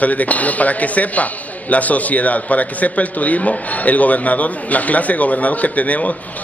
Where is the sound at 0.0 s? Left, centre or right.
Left.